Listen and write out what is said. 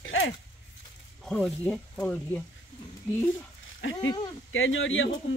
Kholie, kholie. Lila. Kenya oliekho.